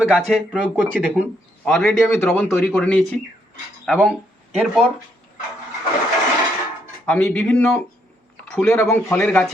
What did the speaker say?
গাছে প্রয়োগ করছি দেখুন, অলরেডি আমি দ্রবণ তৈরি করে নিয়েছি এবং এরপর আমি বিভিন্ন ফুলের এবং ফলের গাছে।